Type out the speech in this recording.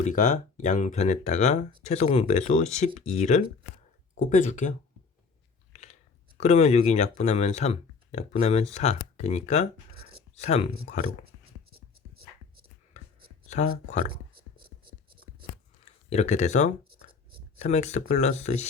우리가 양변에다가 최소 공배수 12를 곱해줄게요. 그러면 여기 약분하면 3, 약분하면 4 되니까 3 괄호 4 괄호 이렇게 돼서 3x 플러스.